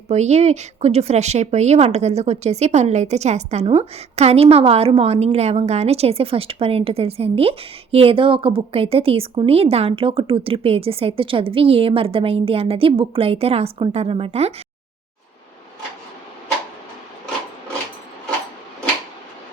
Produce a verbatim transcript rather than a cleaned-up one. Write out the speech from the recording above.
అయిపోయి కొంచెం ఫ్రెష్ అయిపోయి వంటగదిలోకి వచ్చేసి పనులు అయితే చేస్తాను. కానీ మా వారు మార్నింగ్ లేవంగానే చేసే ఫస్ట్ పని ఏంటో తెలుసండి, ఏదో ఒక బుక్ అయితే తీసుకుని దాంట్లో ఒక two three pages అయితే చదివి ఏం అర్థమైంది అన్నది బుక్లో అయితే రాసుకుంటారనమాట.